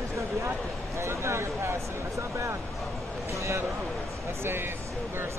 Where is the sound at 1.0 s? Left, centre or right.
Right.